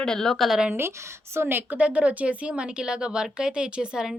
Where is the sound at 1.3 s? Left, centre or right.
Right.